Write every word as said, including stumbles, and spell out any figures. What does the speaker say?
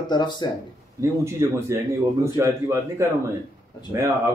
तरफ से आएंगे। नहीं, ऊंची जगहों से आएंगे। वो भी उसकी आयत की बात नहीं कर रहा हूँ मैं। अच्छा। मैं।